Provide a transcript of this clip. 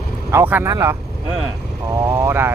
เอาคันนั้นเหรอ เออ อ๋อได้